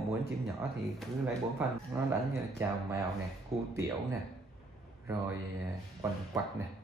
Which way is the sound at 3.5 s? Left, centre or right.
Centre.